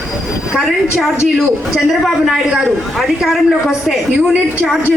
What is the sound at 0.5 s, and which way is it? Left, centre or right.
A woman's voice, centre.